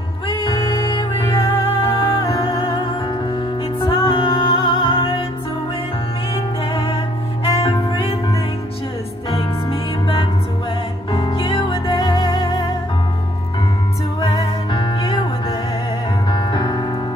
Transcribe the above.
We were young. It's hard to win me there. Everything just takes me back to when you were there. To when you were there.